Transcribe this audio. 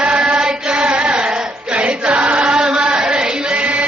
கைத்தாமரை.